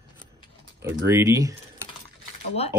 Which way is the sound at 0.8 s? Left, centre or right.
Centre.